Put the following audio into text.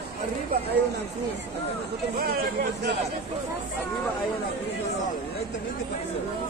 Arriba hay una cruz, acá nosotros no conseguimos mirar. Arriba hay una cruz de sal, directamente para el.